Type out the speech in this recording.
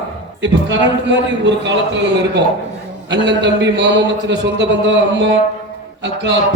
இப்ப கரண்ட் மாதிரி ஒரு காலத்துல நம்ம இருக்கோம். அண்ணன் தம்பி மாமா மச்சின சொந்த பந்தம் அம்மா அக்கா.